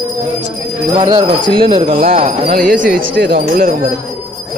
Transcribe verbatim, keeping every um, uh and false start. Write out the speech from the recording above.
இது மாதிரி தான் இருக்கும், சில்லுன்னு இருக்கும்ல. அதனால ஏசி வச்சுட்டு இது அவங்க உள்ளே இருக்கும் பாரு.